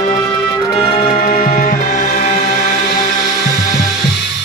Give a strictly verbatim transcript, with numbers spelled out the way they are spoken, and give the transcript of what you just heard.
(no speech)